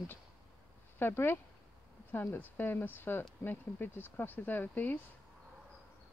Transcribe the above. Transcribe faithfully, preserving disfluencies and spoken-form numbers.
February, the time that's famous for making Bridget's crosses out of these.